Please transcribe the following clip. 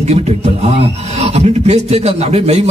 விட்டு வெயிட் பண்ண அப்படின்ட்டு பேசிட்டே இருக்காங்க. அப்படியே மெய்.